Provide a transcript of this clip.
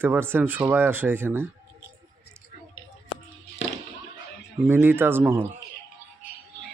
দেখতে পাচ্ছেন সবাই আসে এখানে। মিনি তাজমহল।